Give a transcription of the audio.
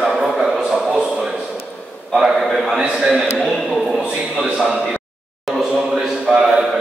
La roca de los apóstoles, para que permanezca en el mundo como signo de santidad de los hombres para el